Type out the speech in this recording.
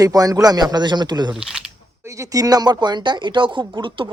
সেই পয়েন্টগুলো আমি আপনাদের সামনে তুলে ধরি। এই যে 3 নম্বর পয়েন্টটা, এটাও খুব গুরুত্বপূর্ণ।